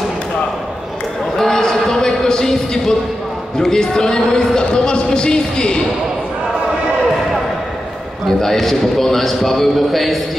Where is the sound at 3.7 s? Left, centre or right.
Centre.